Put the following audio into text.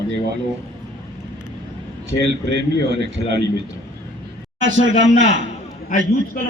આગેવાનો, ખેલ પ્રેમીઓ અને ખેલાડી મિત્રો. ગામના આ યુથ ક્લબ.